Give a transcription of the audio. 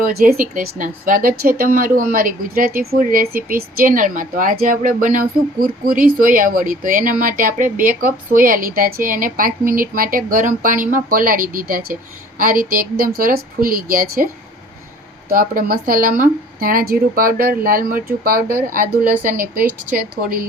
જય શ્રી કૃષ્ણ, સ્વાગત છે તમારું અમારી ગુજરાતી ફૂડ રેસિપીસ ચેનલમાં. તો આજે આપણે બનાવશું કુરકુરી સોયાવડી. તો એના માટે આપણે 2 કપ સોયા લીધા છે, એને 5 મિનિટ માટે ગરમ પાણીમાં પલાળી દીધા છે. આ રીતે એકદમ સરસ ફૂલી ગયા છે. તો આપણે મસાલામાં ધાણા જીરું પાવડર, લાલ મરચું પાવડર, આદુ લસણની પેસ્ટ છે, થોડી.